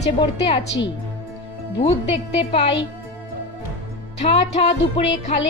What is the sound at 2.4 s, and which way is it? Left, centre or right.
Speech, centre.